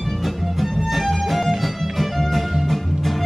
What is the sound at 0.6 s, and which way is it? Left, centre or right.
Music, centre.